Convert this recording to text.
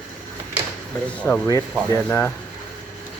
ไม่ได้ถอด สวิตช์เดี๋ยวนะ